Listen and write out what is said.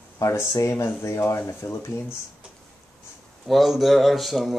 are the same as they are in the Philippines? Well, there are some.